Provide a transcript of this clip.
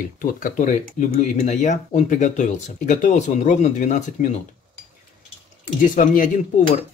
Тот, который люблю именно я, он приготовился. И готовился он ровно 12 минут. Здесь вам ни один повар.